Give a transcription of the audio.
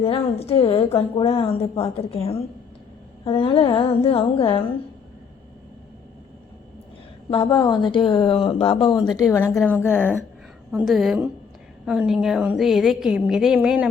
இதெல்லாம் வந்துட்டு கண் கூட நான் வந்து பார்த்துருக்கேன். அதனால் வந்து அவங்க பாபா வந்துட்டு வணங்குறவங்க வந்து நீங்கள் வந்து எதையுமே.